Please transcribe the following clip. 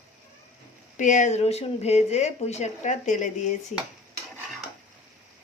পেঁয়াজ রসুন ভেজে পুঁই শাকটা তেলে দিয়েছি।